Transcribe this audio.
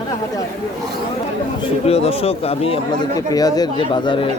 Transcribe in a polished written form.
সুপ্রিয় দর্শক, আমি আপনাদেরকে পেঁয়াজের যে বাজারের